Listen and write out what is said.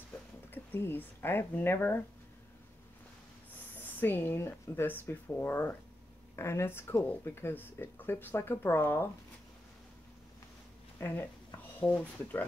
But look at these. I have never seen this before, and it's cool because it clips like a bra and it holds the dress.